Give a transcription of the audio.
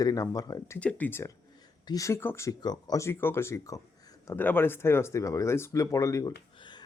Number হয়। Teacher teacher, শিক্ষক শিক্ষক, অশিক্ষক অশিক্ষক, তাদের আবার স্থায়ী অস্থায়ী ব্যাপার, তাদের স্কুলে পড়ালেই হলো।